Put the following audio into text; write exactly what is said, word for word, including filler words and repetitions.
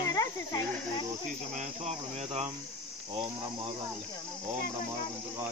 दोषी समय स्वप्रमेतम। ओम ब्रह्म ओम ब्रह्म।